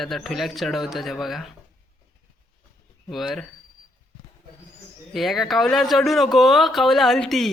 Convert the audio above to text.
आता ठुल्याक चढवतं ते बघा वर. एका कावल्यावर चढू नको, कावला हलती.